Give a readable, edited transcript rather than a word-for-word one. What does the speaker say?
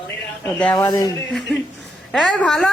তো দেওয়াদের এই ভালো।